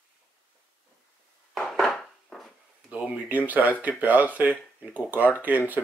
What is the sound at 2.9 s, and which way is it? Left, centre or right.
Speech, right.